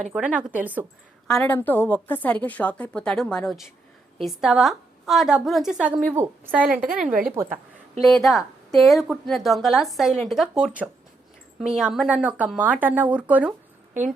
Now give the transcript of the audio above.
అని కూడా నాకు తెలుసు అనడంతో ఒక్కసారిగా షాక్ అయిపోతాడు మనోజ్. ఇస్తావా? ఆ డబ్బులోంచి సగం ఇవ్వు, సైలెంట్గా నేను వెళ్ళిపోతా. లేదా తేలుకుట్టిన దొంగలా సైలెంట్గా కూర్చో. మీ అమ్మ నన్ను ఒక్క మాట అన్నా ఊరుకోను.